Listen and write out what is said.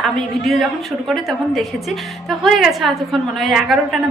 আমি ভিডিও যখন শুরু করি তখন দেখেছি, তো হয়ে গেছে এতক্ষণ মনে হয় 11টা না।